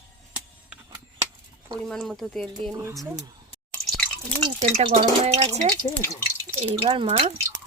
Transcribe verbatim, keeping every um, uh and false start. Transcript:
পরিমাণ মতো তেল দিয়ে নিয়েছে। হুম, তেলটা গরম হয়ে গেছে। এইবার মা।